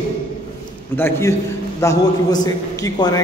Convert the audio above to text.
Daqui da rua que conecta.